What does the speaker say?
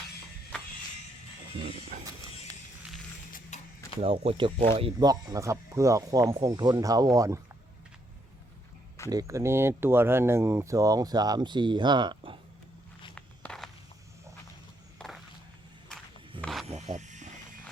เราก็จะก่ออิฐบล็อกนะครับ เพื่อความคงทนถาวร เหล็กอันนี้ตัวละ1 2 3 4 5นะครับ